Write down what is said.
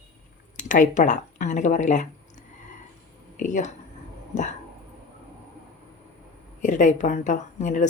കൈപ്പട അങ്ങനെയൊക്കെ പറയില്ലേ. അയ്യോ, ഇതാ ഈ ഒരു ടൈപ്പാണ് കേട്ടോ. ഇങ്ങനെയുള്ള.